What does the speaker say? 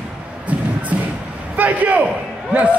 Thank you! Yes.